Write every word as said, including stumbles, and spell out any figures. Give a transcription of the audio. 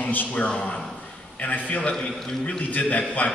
Square on. And I feel that we, we really did that quite